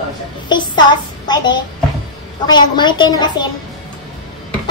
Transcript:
Fish sauce, pwede. O kaya gumamit kayo ng asin.